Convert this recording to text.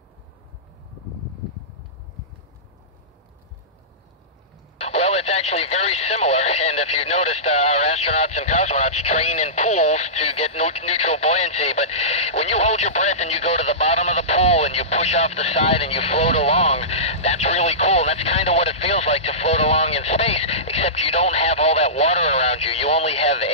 Well, it's actually very similar, and if you've noticed, our astronauts and cosmonauts train in pools to get neutral buoyancy, but when you hold your breath and you go to the bottom of the pool and you push off the side and you float along, that's really cool. And that's kind of what it feels like to float along in space, except you don't have all that water around you. You only have